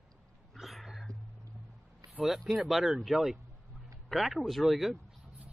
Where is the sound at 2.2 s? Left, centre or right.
Centre.